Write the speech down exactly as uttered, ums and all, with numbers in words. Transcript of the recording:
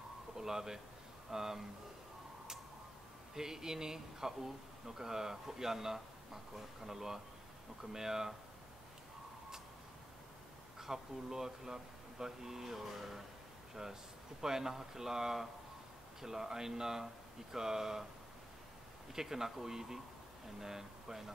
Kahoʻolawe. Um, he ʻiʻini kaʻu no ka hoʻi ʻana ma Kanaloa, no ka mea kapu loa kēlā wahi or just kupaianaha kēlā kēlā ʻāina i ka i ke kanaka ʻōiwi and then kupaianaha.